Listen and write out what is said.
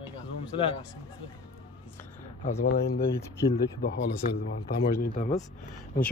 Zo'msizlar. Hozir mana endi yetib keldik, xudo xohlasa, mana таможня damiz.